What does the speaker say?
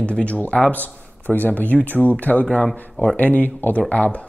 Individual apps, for example, YouTube, Telegram, or any other app.